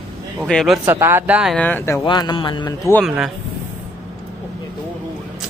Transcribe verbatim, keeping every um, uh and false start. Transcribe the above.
โอเครถสตาร์ทได้นะแต่ว่าน้ำมันมันท่วมนะ